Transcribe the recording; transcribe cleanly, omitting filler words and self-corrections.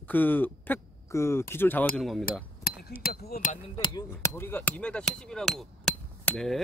그 기준을 잡아주는 겁니다. 그러니까 그건 맞는데 요 거리가 2m 70이라고. 네.